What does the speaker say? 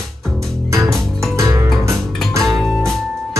(no speech)